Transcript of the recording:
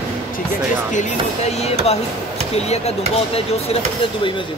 ठीक है, ये ऑस्ट्रेलियन होता है, ये वाहिद ऑस्ट्रेलिया का दुम्बा होता है जो सिर्फ इधर दुबई में।